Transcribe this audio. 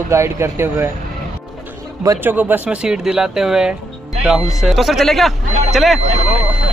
Guide करते हुए, बच्चों को बस में सीट दिलाते हुए राहुल सर। तो सर चले क्या? चले।